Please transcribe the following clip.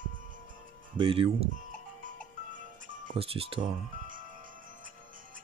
Bah il est où? Quoi cette histoire là?